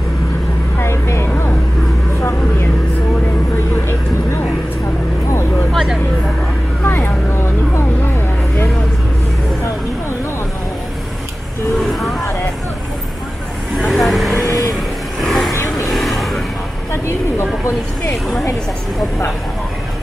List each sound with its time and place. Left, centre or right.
0.7 s vehicle: left
5.7 s vehicle: centre
6.8 s vehicle: left
11.8 s vehicle: centre
13.7 s vehicle: centre
14.4 s vehicle: left
15.2 s vehicle: centre